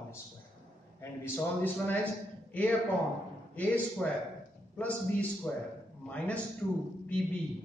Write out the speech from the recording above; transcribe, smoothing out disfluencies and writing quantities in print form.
Square, and we solve this one as a upon a square plus b square minus 2pb.